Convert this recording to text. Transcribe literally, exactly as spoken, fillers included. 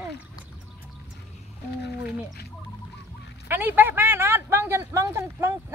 អូយនេះអានេះបេះបានអត់បងបងបង?